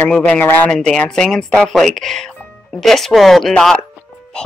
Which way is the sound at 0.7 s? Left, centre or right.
Centre.